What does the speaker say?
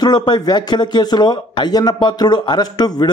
మంత్రులపై వ్యాఖ్యల కేసులో అయ్యన్న పాత్రుడు అరెస్టు.